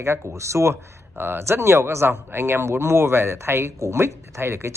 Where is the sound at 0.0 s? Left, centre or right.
Right.